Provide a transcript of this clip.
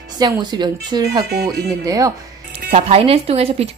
시장 모습 연출하고 있는데요. 자, 바이낸스 통해서.